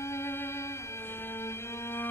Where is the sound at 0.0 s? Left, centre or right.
Left.